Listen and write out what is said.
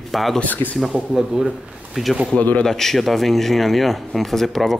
Esqueci minha calculadora. Pedi a calculadora da tia da vendinha ali, ó. Vamos fazer prova.